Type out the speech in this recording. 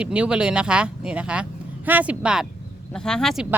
10 นิ้วไปเลยนะคะ นี่นะคะ50 บาทนะคะ50 บาท